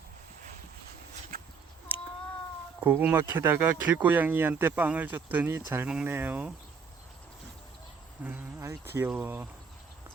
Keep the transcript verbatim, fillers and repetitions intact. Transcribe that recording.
고구마 캐다가 길고양이한테 빵을 줬더니 잘 먹네요. 음, 아이 귀여워.